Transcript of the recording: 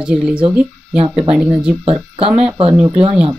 Release होगी। यहाँ पे बाइंडिंग एनर्जी पर कम है पर न्यूक्लियॉन, यहाँ।